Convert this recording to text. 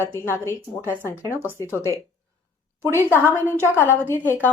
नागरिक मोठ्या संख्येने उपस्थित होते. पुढील 10 महिन्यांच्या कालावधीत हे काम.